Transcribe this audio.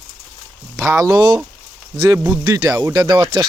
ভালো যে বুদ্ধিটা ওটা দেওয়ার চেষ্টা।